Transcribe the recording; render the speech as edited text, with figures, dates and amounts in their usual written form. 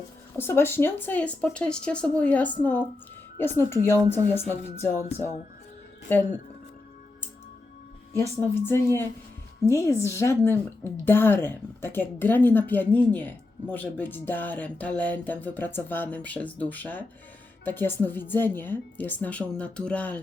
Osoba śniąca jest po części osobą jasno czującą, jasnowidzącą. Ten jasnowidzenie nie jest żadnym darem, tak jak granie na pianinie może być darem, talentem wypracowanym przez duszę, tak jasnowidzenie jest naszą naturalną.